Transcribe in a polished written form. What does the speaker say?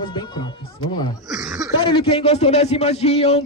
Bem fracas. Vamos lá. Barulho quem gostou das rimas de Young.